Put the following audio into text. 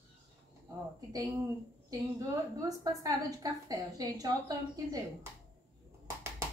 Ó, aqui tem duas passadas de café, gente, ó o tanto que deu.